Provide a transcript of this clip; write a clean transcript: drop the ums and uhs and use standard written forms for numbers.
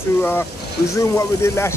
To resume what we did last.